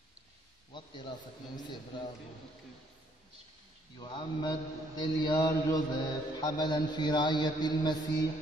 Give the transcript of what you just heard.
وطي راسك لوسي، برافو. يعمد دليار جوزيف حملا في رعية المسيح.